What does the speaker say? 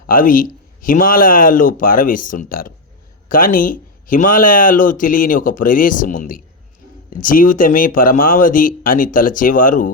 అవి హిమాలయాల్లో పారవేస్తుంటారు. కానీ హిమాలయాల్లో తెలియని ఒక ప్రదేశం ఉంది. జీవితమే పరమావధి అని తలచేవారు.